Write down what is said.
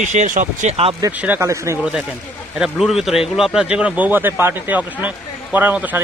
সবচেয়ে আপডেট সেরা কালেকশন এগুলো দেখেন, এটা ব্লুর ভিতরে। এগুলো আপনার যে কোনো বৌভাতে, পার্টিতে, অকেশনে পরার মতো শাড়ি।